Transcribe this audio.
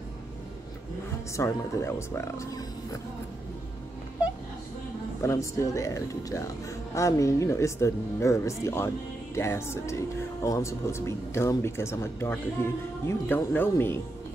Sorry, mother, that was loud. But I'm still the attitude child. I mean, you know, it's the nerve, it's the audacity. Oh, I'm supposed to be dumb because I'm a darker hue. You don't know me.